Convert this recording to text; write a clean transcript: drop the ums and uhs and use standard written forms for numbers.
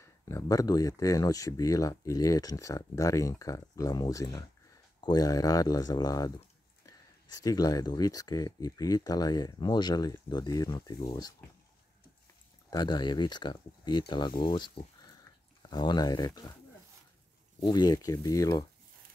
Na brdu je te noći bila i liječnica Darinka Glamuzina, koja je radila za vladu. Stigla je do Vicke i pitala je može li dodirnuti Gospu. Tada je Vicka upitala Gospu, a ona je rekla: uvijek je bilo.